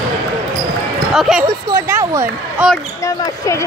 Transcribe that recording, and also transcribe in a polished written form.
Okay, who scored that one? Oh, never mind.